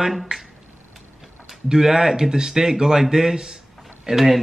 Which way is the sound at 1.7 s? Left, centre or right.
Centre.